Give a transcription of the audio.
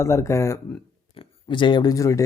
தான் இருக்கேன் விஜய் அப்படின்னு சொல்லிட்டு.